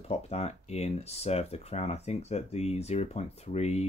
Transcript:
Pop that in Serve the Crown. I think that the 0.3